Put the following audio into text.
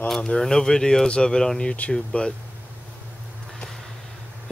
There are no videos of it on YouTube, but